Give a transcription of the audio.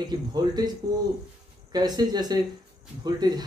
कि वोल्टेज को कैसे, जैसे वोल्टेज।